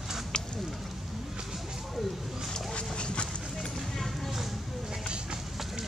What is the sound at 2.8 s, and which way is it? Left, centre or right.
Dog, left.